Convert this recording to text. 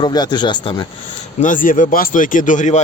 Управляти жестами. У нас є Webasto, яке догріває.